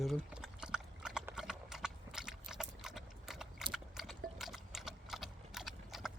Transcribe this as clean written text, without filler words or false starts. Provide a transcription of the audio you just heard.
Diyorum.